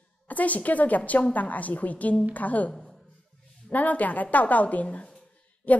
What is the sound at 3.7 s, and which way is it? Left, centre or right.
A woman's voice, left.